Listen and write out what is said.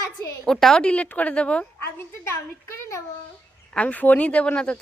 ওটাও ডিলিট করে দেবো। আমি তো ডাউনলোড করে নেব। আমি ফোনই দেবো না তোকে।